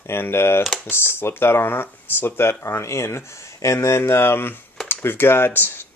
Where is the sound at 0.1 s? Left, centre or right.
Left.